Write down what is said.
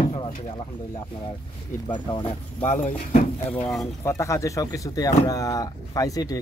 সরাসরি আলহামদুলিল্লাহ আপনারা ইটভাটা অনেক ভালোই এবং কথা কাজে সব কিছুতেই আমরা পাইছি ঠিক।